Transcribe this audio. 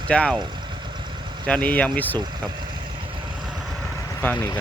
เจ้า เจ้านี้ยังไม่สุกครับ ฝั่งนี้ก็